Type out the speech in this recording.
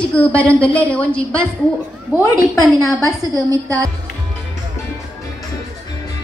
ಬರೊಂದುಲ್ಲೆರ್ ಒಂಜಿ bus board ಇಪ್ಪಂದಿನ bus ಮಿತ್ತ.